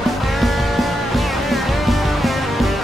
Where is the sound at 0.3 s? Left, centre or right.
Centre.